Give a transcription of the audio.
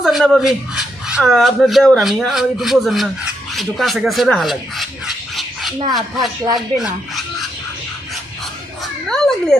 বোঝেন না ভাবি, আপনার দেওর আমি, একটু বোঝেন না, একটু কাছে কাছে রাখা লাগে। না থাক, লাগবে না। না লাগলে।